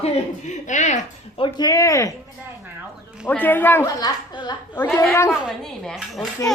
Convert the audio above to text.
โอเค โอเคยัง โอเคยัง นี่แหม โอเค